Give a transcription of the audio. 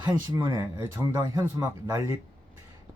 한 신문에 정당 현수막 난립.